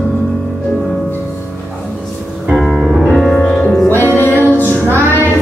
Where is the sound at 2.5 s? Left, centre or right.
Centre.